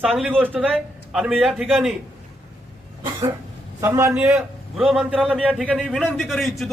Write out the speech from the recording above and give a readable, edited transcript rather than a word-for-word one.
चांगली गोष्ट नाही. आणि मी या ठिकाणी सन्माननीय गृहमंत्र्याला मी या ठिकाणी विनंती करू इच्छितो.